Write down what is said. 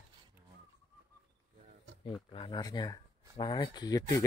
Ini planarnya, planarnya gede.